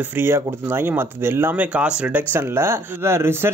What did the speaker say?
ஃப்ரீயாக கொடுத்துருந்தாங்க. மற்றது எல்லாமே காசு ரிடக்ஷனில். ரிசர்ச்.